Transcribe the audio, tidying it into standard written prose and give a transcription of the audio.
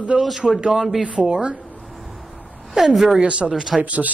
Those who had gone before, and various other types of